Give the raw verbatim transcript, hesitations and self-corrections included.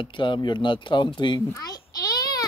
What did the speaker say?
Come, you're not counting. I am.